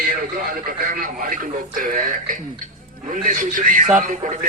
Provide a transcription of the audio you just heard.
ಹೇಳೋದು ಅದ್ರ ಪ್ರಕಾರ ನಾವು ಮಾಡಿಕೊಂಡು ಹೋಗ್ತೇವೆ. ಮುಂದೆ ಸೂಚನೆ ಏನಾದ್ರು ಕೊಡಬೇಕು.